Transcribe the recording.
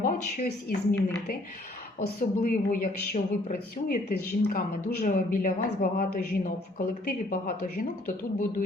Щось і змінити. Особливо, якщо ви працюєте з жінками, дуже біля вас багато жінок, в колективі багато жінок, то тут будуть.